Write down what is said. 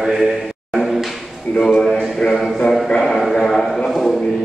โดยเครื่องสักการะเหล่านี